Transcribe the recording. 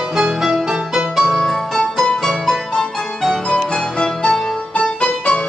(no speech)